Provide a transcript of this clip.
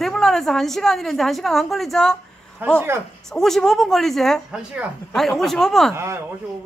대불란에서 1시간이랬는데 1시간 안 걸리죠? 1시간. 55분 걸리지? 1시간. 아니 55분. 아, 55분.